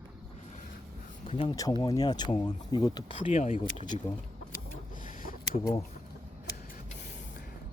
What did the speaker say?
그냥 정원이야, 정원. 이것도 풀이야, 이것도 지금. 그거.